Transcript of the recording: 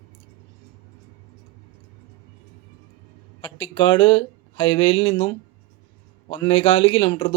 പട്ടിക്കാട് ഹൈവേയിൽ നിന്നും 1.25 കിലോമീറ്റർ.